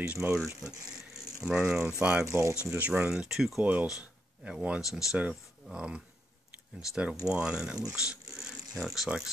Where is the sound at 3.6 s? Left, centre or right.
Centre.